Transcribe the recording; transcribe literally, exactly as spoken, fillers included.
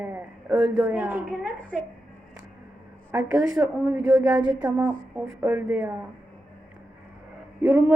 Öldü o ya. Arkadaşlar, onun video gelecek, tamam. Of, öldü ya. Yorumlar.